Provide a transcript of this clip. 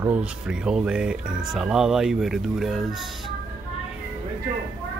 Arroz, frijoles, ensalada y verduras.